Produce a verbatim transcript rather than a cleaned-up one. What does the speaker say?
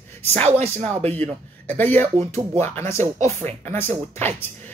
Saa one shilling a wobɛyi no, ɛbɛyɛ wo ntoboa anaasɛ wo offering anaasɛ wo tithe.